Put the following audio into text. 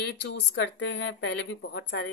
ये चूज़ करते हैं। पहले भी बहुत सारे।